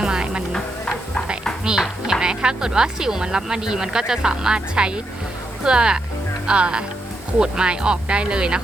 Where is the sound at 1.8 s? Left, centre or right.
Centre.